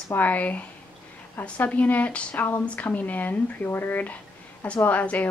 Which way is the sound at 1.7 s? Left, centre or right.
Left.